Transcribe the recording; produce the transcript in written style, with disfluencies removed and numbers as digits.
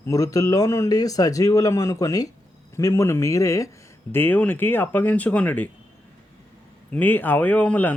మృతుల్లో నుండి సజీవులమనుకొని మిమ్మును మీరే దేవునికి అప్పగించుకొనుడి. మీ అవయవములను.